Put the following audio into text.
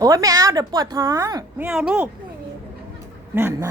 โอ๊ยไม่เอาเดี๋ยวปวดท้อง ไม่เอาลูก นั่น